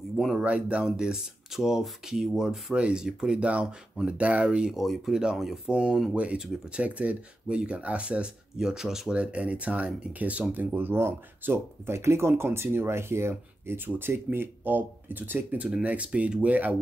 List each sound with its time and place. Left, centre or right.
0.1 s speech: centre
0.4 s speech: centre
3.3 s speech: right
4.7 s speech: centre
6.8 s speech: right
8.5 s speech: centre
9.1 s speech: centre